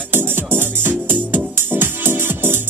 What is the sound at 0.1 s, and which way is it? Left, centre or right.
Music, right.